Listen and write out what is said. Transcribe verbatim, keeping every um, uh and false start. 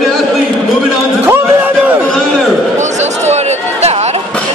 Athlete moving on to Kom igen nu! Hon som står där.